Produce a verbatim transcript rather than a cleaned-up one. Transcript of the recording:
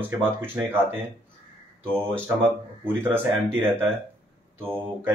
उसके बाद कुछ नहीं खाते हैं तो स्टमक पूरी तरह से एम्प्टी रहता है। तो कई।